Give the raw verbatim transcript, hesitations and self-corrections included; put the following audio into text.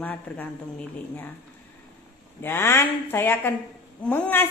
Tergantung miliknya. Dan saya akan mengasih.